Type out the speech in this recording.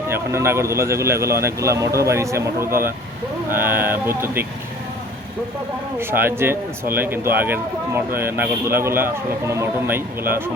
এখন নাগরদোলা যেগুলো, এগুলো অনেকগুলো মোটর বানিয়েছে, মোটর দ্বারা বৈদ্যুতিক সাহায্যে চলে। কিন্তু আগের মোটর নাগরদোলাগুলো আসলে কোনো মোটর নাই, এগুলা।